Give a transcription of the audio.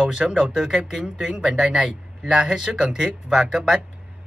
Sớm đầu tư khép kín tuyến vành đai này là hết sức cần thiết và cấp bách.